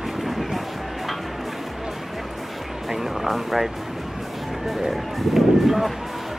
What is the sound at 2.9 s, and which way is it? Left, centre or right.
Music, centre.